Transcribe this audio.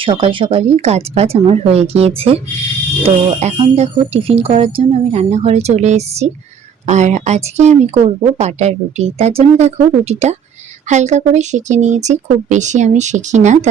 সকাল সকালই কাজ বাজ আমার হয়ে গিয়েছে। তো এখন দেখো টিফিন করার জন্য আমি রান্নাঘরে চলে এসেছি। আর আজকে আমি করব বাটার রুটি। তার জন্য দেখো রুটিটা হালকা করে সেঁকে নিয়েছি, খুব বেশি আমি সেঁকি না।